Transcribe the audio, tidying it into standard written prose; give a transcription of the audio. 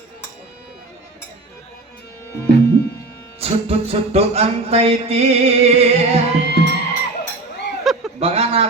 ಚುಟ್ಟು ಚುಟ್ಟು ಅಂತೈತಿ ಬಗಾನ.